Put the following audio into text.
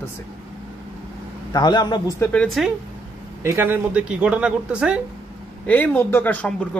তাহলে আমরা বুঝতে পেরেছি এখানের মধ্যে কি ঘটনা ঘটতেছে। এই মধ্যকার সম্পর্ক।